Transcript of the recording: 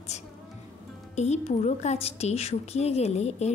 এই পুরো কাজটি শুকিয়ে গেলে এর